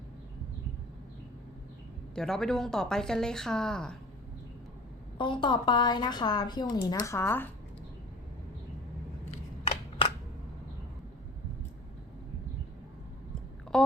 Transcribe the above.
เดี๋ยวเราไปดูองค์ต่อไปกันเลยค่ะ องค์ต่อไปนะคะพี่องค์นี้นะคะ